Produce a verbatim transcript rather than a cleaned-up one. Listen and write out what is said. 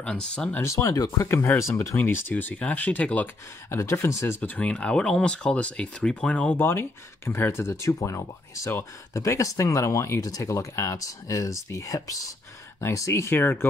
And Son. I just want to do a quick comparison between these two so you can actually take a look at the differences between, I would almost call this a three point oh body compared to the two point oh body. So the biggest thing that I want you to take a look at is the hips. Now you see here,